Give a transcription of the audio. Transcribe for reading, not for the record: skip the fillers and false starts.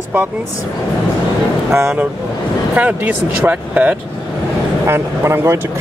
Buttons and a kind of decent trackpad. And when I'm going to